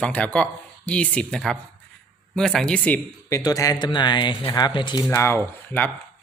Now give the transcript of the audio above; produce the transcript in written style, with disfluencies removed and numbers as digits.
2 แถวก็ 20 นะครับ เมื่อสั่ง 20 เป็นตัวแทนจำหน่ายนะครับ ในทีมเรารับ